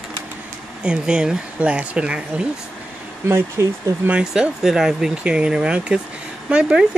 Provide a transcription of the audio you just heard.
And then, last but not least, my case of myself that I've been carrying around because my birthday.